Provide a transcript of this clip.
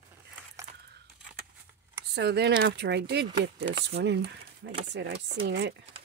So then after I did get this one, and like I said, I've seen it.